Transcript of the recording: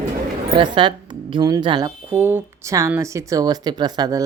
प्रसाद घेऊन झाला. खूप छान अशी चव असते प्रसादाला.